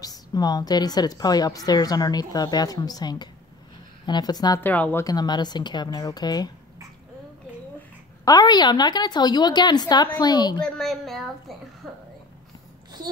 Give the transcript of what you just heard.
Well, Daddy said it's probably upstairs underneath the bathroom sink. And if it's not there, I'll look in the medicine cabinet, okay? Okay. Aria, I'm not going to tell you again. Stop playing. Open my mouth. It hurts.